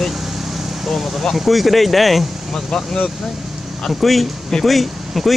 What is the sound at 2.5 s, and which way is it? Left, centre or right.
Speech, centre.